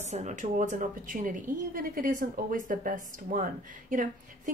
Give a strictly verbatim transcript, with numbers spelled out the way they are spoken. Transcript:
Or towards an opportunity, even if it isn't always the best one. You know, think